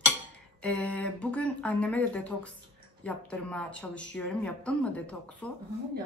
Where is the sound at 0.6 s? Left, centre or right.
Centre.